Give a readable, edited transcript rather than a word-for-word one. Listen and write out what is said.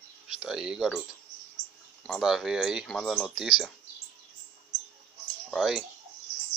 Está aí, garoto. Manda ver aí, manda notícia. Vai.